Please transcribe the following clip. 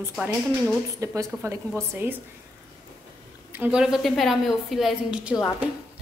Uns 40 minutos depois que eu falei com vocês. Agora eu vou temperar meu filezinho de tilápia.